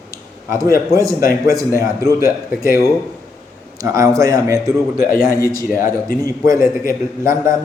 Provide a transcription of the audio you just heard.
သူတို့ရဲ့ပွဲစဉ်တိုင်းပွဲစဉ်တိုင်းဟာသူတို့အတွက်တကယ်ကိုအာရုံစိုက်ရမယ်သူတို့အတွက်အရမ်းအရေးကြီးတယ်အဲကြောင့်ဒီနေ့ပွဲလဲတကယ်လန်ဒန်။